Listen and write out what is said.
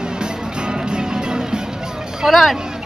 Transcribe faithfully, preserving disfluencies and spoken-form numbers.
Hold on.